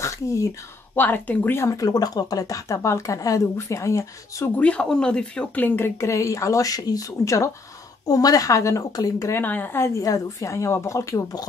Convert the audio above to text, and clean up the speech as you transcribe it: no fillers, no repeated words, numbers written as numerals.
Yihiin. Waa aragteen guryaha marka lagu dhaqdo kaleeto, xataa baalkan aad ugu fiican yahay, suu guryaha u nadiifiyo, u clean garegareeyo iyo caloosha iyo u jaro, uu madaxaagana u clean gareynaya. Aad iyo aad u fiican yahay, waa 100%.